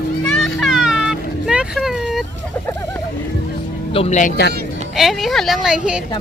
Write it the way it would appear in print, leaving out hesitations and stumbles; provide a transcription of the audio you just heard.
หน้าขาด หน้าขาด ลมแรงจัด เอ๊ะนี่ค่ะเรื่องอะไรที่